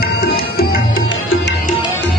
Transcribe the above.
(no speech)